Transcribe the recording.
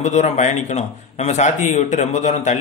ரொம்ப தூரம் பயணிக்கணும், நம்ம சாத்தியை விட்டு ரொம்ப தூரம் தள்ளி.